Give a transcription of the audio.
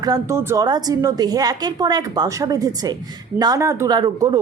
আক্রান্ত জরাজীর্ণ দেহে একের পর এক বাসা বেঁধেছে নানা দুরারোগ্য।